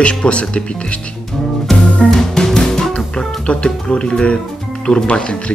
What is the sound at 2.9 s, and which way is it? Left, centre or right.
Music, left.